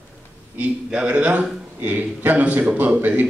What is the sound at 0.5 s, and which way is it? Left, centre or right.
A man's voice, right.